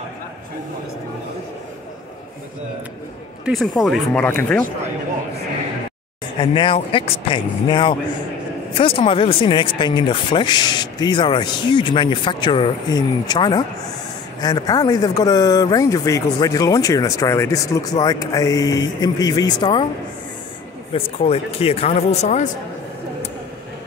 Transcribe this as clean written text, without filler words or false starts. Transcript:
Decent quality from what I can feel. And now XPeng. Now, first time I've ever seen an XPeng in the flesh. These are a huge manufacturer in China, and apparently they've got a range of vehicles ready to launch here in Australia. This looks like a MPV style. Let's call it Kia Carnival size.